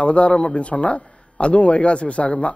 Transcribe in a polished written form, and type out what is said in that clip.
அவதாரம் அப்படின்னு சொன்னால் அதுவும் வைகாசி விசாகம் தான்.